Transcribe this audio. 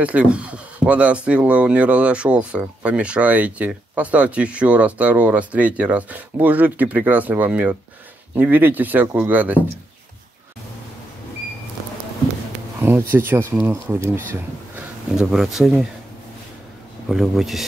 Если вода остыла, он не разошелся, помешаете. Поставьте еще раз, второй раз, третий раз. Будет жидкий прекрасный вам мед. Не берите всякую гадость. Вот сейчас мы находимся в Доброцене. Полюбуйтесь.